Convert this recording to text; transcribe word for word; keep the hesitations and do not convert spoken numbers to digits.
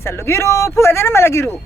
चाललो. गिरू, फुगा दे ना मला गिरू.